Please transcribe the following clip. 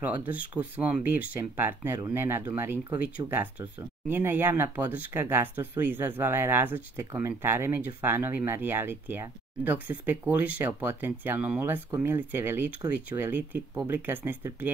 podršku svom bivšem partneru Nenadu Marinkoviću Gastosu. Njena javna podrška Gastosu izazvala je različite komentare među fanovima rijalitija. Dok se spekuliše o potencijalnom ulasku Milice Veličković u Eliti, publika s nestrpljenjem